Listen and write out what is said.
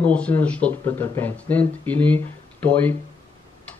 Много силен, защото претърпя инцидент или той